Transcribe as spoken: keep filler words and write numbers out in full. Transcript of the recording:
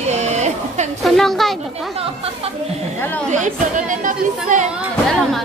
Con non cái được á. Đó là.